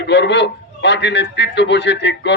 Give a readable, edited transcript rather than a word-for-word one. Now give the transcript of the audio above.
করব, পার্টি নেতৃত্ব বসে ঠিক।